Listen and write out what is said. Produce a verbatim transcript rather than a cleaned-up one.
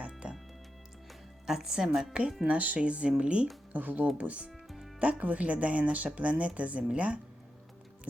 А це макет нашої Землі, глобус. Так виглядає наша планета Земля.